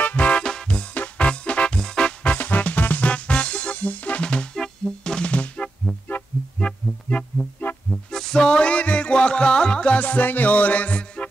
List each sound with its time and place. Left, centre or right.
0.0 s music: left
0.4 s music: centre
0.9 s music: left
2.2 s music: left
3.1 s music: left
4.2 s music: centre
5.2 s music: left
6.6 s music: left
7.9 s music: centre